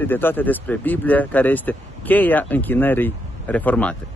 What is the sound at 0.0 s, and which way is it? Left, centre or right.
Speech, centre.